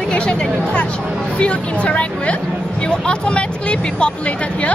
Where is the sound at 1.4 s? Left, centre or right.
Left.